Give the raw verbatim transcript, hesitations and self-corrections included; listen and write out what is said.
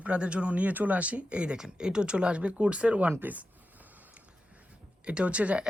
আপনাদের জন্য নিয়ে চলে আসি। এই দেখেন, এটাও চলে আসবে কোটসের ওয়ান পিস। এটা হচ্ছে যে।